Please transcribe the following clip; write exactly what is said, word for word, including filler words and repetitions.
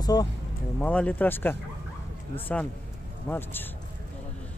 Болсо малолитражка Nissan March.